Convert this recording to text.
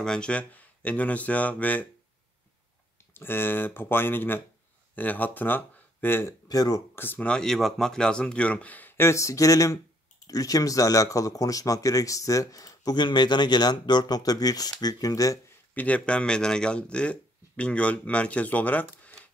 Bence Endonezya ve Papua Yeni Gine hattına ve Peru kısmına iyi bakmak lazım diyorum. Evet, gelelim ülkemizle alakalı konuşmak gerekirse bugün meydana gelen 4.1 büyüklüğünde bir deprem meydana geldi Bingöl merkezli olarak.